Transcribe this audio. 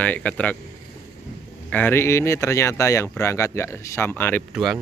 Naik ke truk. Hari ini ternyata yang berangkat nggak Sam Arif doang,